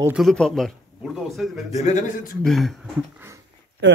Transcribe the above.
Altılı patlar. Burada olsaydı benim Devlete.